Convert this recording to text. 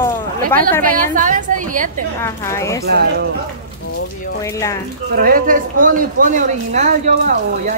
Los van a estar bañando. Ya saben, se divierten. Ajá, eso. Claro. Obvio. Pero este es pony original, yo va, o ya.